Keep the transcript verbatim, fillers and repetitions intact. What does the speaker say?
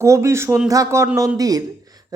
কবি সন্ধ্যাকর নন্দীর।